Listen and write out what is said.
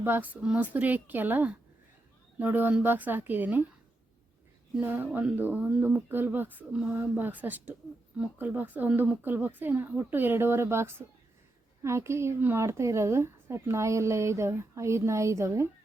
Box ಮೊಸರು ಅಕ್ಕಿ ಅಲ್ಲ ನೋಡಿ, ಒಂದು ಬಾಕ್ಸ್ ಹಾಕಿದ್ದೀನಿ. ಇನ್ನು ಒಂದು ಮುಕ್ಕಾಲು ಬಾಕ್ಸ್ ಅಷ್ಟು, ಮುಕ್ಕಾಲು ಬಾಕ್ಸ್, ಒಂದು ಮುಕ್ಕಾಲು ಬಾಕ್ಸ್ ಏನೋ, ಒಟ್ಟು 2.5 ಬಾಕ್ಸು ಹಾಕಿ ಮಾಡ್ತಾ ಇರೋದು. ಸ್ವಲ್ಪ ನಾಯಿ ಎಲ್ಲ ಇದ್ದಾವೆ, 5 ನಾಯಿ ಇದ್ದಾವೆ.